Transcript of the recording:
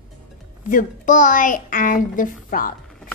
The Boy and the Frog.